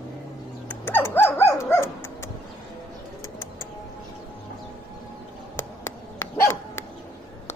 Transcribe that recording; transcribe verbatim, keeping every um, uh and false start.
(no speech)